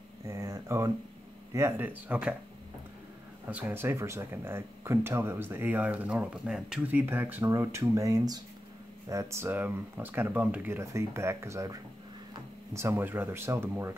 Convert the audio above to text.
And, oh, yeah, it is. Okay. I was going to say for a second, I couldn't tell if that was the AI or the normal, but man, 2 Theed packs in a row, 2 mains. That's, I was kind of bummed to get a Theed pack because I'd, in some ways, rather sell the more